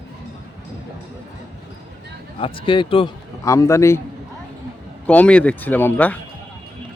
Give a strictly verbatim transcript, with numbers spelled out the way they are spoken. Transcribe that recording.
আজকে একটু আমদানি কমিয়ে দেখছিলাম আমরা।